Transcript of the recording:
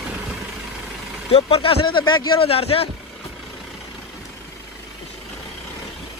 त्यो प्रकाशले त ब्याक गियरमा झार्छ यार।